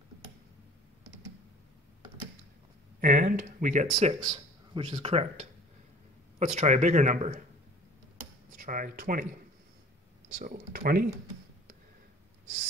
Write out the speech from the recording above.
And we get 6, which is correct. Let's try a bigger number. Let's try 20. So 20,